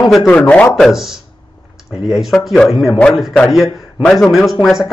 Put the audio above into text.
O vetor notas, ele é isso aqui, ó. Em memória ele ficaria mais ou menos com essa